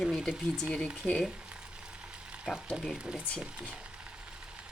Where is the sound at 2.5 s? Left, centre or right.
Centre.